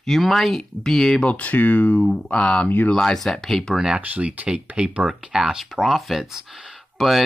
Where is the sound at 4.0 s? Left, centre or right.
Right.